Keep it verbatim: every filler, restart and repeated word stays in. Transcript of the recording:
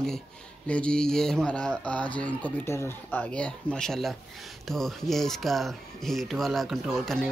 ले जी, ये हमारा आज इंक्यूबेटर आ गया है माशाल्लाह। तो ये इसका हीट वाला कंट्रोल करने।